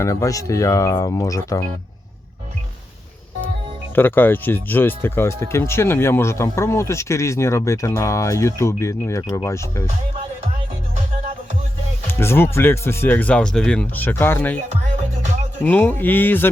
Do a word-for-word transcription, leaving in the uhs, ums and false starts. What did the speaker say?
Бачите, я можу там, торкаючись джойстика ось таким чином, я можу там промоточки різні робити на Ютубі. Ну, як ви бачите, ось. Звук в Lexus, як завжди, він шикарний. Ну і за.